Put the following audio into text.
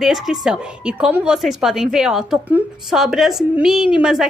Descrição. E como vocês podem ver, ó, tô com sobras mínimas aqui.